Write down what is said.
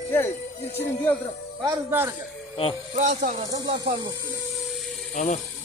Şey, ilçinin diyor, bari bari. Ha. Buranı çağırırsan, bunlar parmak. Ana.